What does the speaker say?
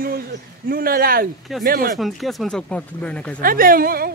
Nou nan lari. Kiyès moun sa k pran tout bagay nan kay sa? Enben.